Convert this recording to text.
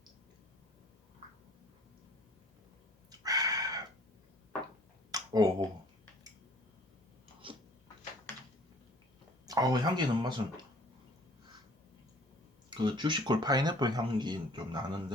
오, 향기 있는 맛은 그 주시콜 파인애플 향기 좀 나는데.